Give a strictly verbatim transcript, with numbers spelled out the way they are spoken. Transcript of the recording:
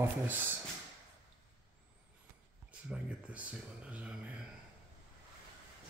Office. Let's see if I can get this ceiling to zoom in.